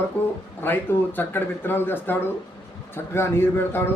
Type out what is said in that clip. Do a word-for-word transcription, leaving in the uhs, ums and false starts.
వరకు రైతు చక్కటి విత్తనాలు తెస్తాడు, చక్కగా నీరు పెడతాడు.